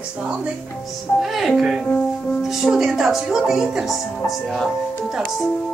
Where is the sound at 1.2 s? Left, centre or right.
Centre.